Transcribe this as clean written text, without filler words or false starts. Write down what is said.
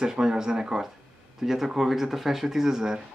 Összes magyar zenekart. Tudjátok, hol végzett a felső 10 000?